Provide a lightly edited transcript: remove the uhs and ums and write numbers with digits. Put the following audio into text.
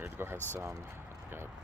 To go have some like a